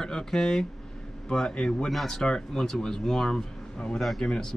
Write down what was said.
Okay, but it would not start once it was warm without giving it some